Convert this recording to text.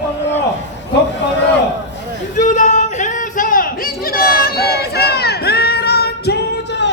석방하라! 민주당 해산! 민주당 해산! 내란 조작!